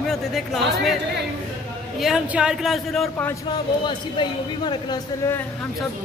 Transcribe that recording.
में होते थे क्लास में। ये हम चार क्लास फेलो और पांचवा वो वासी भाई, वो भी हमारा क्लास फेलो है। हम सब।